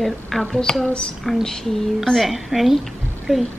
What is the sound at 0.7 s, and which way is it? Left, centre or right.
A woman's voice, centre.